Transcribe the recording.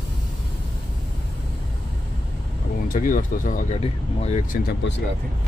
अब हुन्छ कि जस्तो छ अगाडि, म एकछिन चाहिँ बसिरहेको थिएँ।